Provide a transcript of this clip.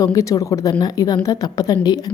తొంగి చూడకూడదన్నా ఇదంతా తప్పదండి.